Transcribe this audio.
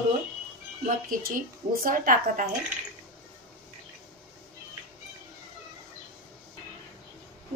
मटकीची उसळ टाकत आहे.